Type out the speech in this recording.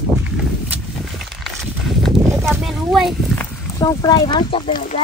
តែមានហួយក្នុងព្រៃមកចាប់វា។